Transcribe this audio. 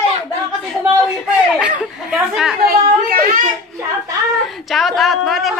Baka kasi bumawi pa eh. Kasi hindi nabawi. Shout out! Shout out, Bonnie.